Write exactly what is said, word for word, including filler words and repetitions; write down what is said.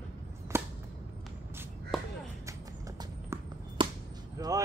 Rồi.